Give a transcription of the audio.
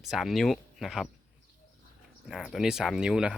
3 นิ้วนะครับ ตัวนี้ 3 นิ้วนะครับ